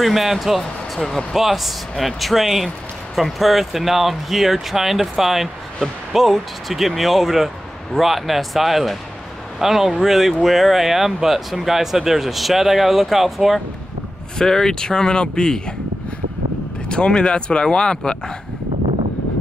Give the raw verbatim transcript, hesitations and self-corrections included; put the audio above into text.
Fremantle, took a bus and a train from Perth, and now I'm here trying to find the boat to get me over to Rottnest Island. I don't know really where I am, but some guy said there's a shed I gotta look out for. Ferry Terminal B. They told me that's what I want, but